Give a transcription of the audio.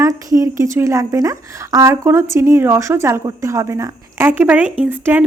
ক্ষীর কিছুই লাগবে না, আর কোনো চিনির রসও জাল করতে হবে না। একেবারে ইনস্ট্যান্ট।